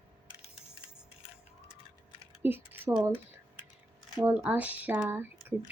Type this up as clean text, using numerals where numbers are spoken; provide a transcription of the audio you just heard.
Üst sol, sol aşağı.